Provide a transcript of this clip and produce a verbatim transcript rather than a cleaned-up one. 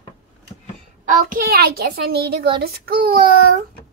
Okay, I guess I need to go to school.